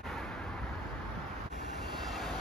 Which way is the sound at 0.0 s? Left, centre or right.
Centre.